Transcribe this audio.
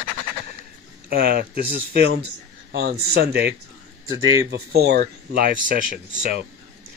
This is filmed on Sunday, the day before live session. So.